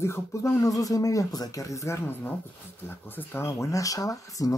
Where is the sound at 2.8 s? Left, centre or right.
Left.